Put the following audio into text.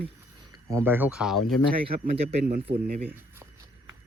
อ๋อใบขาวๆใช่ไหม ใช่ครับ มันจะเป็นเหมือนฝุ่นเนี่ยพี่